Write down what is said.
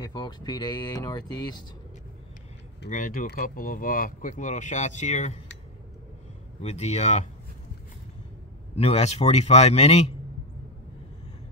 Hey folks, Pete AA Northeast. We're going to do a couple of quick little shots here with the new S45 Mini.